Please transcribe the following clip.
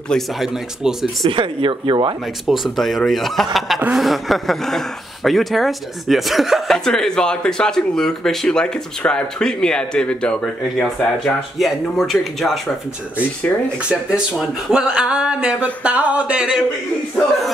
Place to hide my explosives. Yeah, you're what? My explosive diarrhea. Are you a terrorist? Yes. Yes. That's today's vlog. Thanks for watching, Luke. Make sure you like and subscribe. Tweet me at David Dobrik. Anything else to add, Josh? Yeah, no more Drake and Josh references. Are you serious? Except this one. Well, I never thought that it'd be so.